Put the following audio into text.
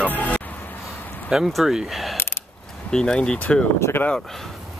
M3 E92, check it out.